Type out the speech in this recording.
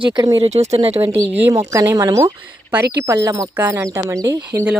ఇక్కడ మీరు చూస్తున్నటువంటి ఈ మొక్కనే మనము పరికి పళ్ళ మొక్క అని అంటామండి. ఇందులో.